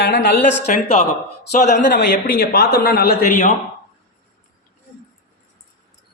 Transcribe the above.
நல்ல ஸ்ட்ரென்த் ஆகும். ஸோ அதை வந்து நம்ம எப்படி இங்கே பார்த்தோம்னா நல்லா தெரியும்.